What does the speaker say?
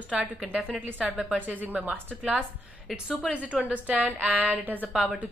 Start, you can definitely start by purchasing my masterclass. It's super easy to understand and it has the power to